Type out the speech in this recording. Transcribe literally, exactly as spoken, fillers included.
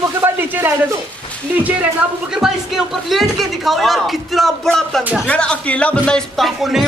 बकर भाई नीचे रहने दो, नीचे रहना। अबू बकर भाई इसके ऊपर लेट के दिखाओ यार, कितना बड़ा पतंग है यार। अकेला बंदा इस पतंग को नहीं।